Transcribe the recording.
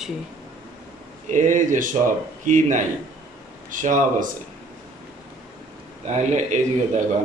এই যে সব কি নাই, সব আছে। তাহলে এই যে দেখো।